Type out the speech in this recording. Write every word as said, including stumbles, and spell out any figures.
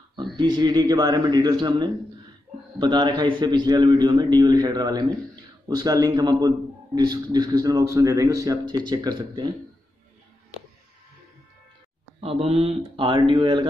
P C D के बारे में डिटेल्स में हमने बता रखा है इससे पिछले वाले वीडियो में, D O L starter वाले में, उसका लिंक हम आपको डिस्क्रिप्शन बॉक्स में दे देंगे, उससे आप चेक चेक कर सकते हैं। अब हम R D O L का।